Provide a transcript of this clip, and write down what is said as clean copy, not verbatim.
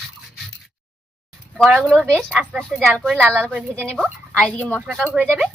বড়াগুলো বেশ আস্তে আস্তে জাল করে লাল লাল করে ভেজে নেব, আর এদিকে মশলাটাও হয়ে যাবে।